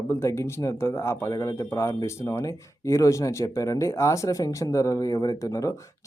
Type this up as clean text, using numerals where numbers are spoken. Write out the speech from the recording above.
డబ్బులు తగ్గించిన తర్వాత ఆ పథకాలు అయితే ప్రారంభిస్తున్నామని ఈ రోజున చెప్పారండి. ఆసరా పెన్షన్ ధరలు ఎవరైతే ఉన్నారో.